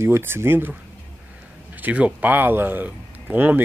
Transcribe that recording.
8 cilindros. Já tive Opala, Ômega.